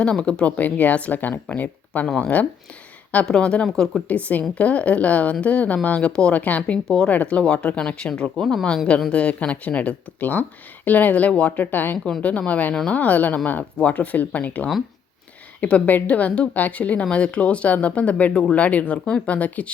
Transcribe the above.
நமக்கு ப்ரொப்பைன் கேஸில் கனெக்ட் பண்ணி பண்ணுவாங்க. அப்புறம் வந்து நமக்கு ஒரு குட்டி சிங்க்கு. இதில் வந்து நம்ம அங்கே போகிற கேம்பிங் போகிற இடத்துல வாட்டர் கனெக்ஷன் இருக்கும். நம்ம அங்கேருந்து கனெக்ஷன் எடுத்துக்கலாம். இல்லைனா இதில் வாட்டர் டேங்க் உண்டு. நம்ம வேணும்னா அதில் நம்ம வாட்டர் ஃபில் பண்ணிக்கலாம். இப்போ பெட்டு வந்து ஆக்சுவலி நம்ம அது க்ளோஸ்டாக இருந்தப்போ இந்த பெட்டு உள்ளாடி இருந்திருக்கும். இப்போ அந்த கிச்சன்.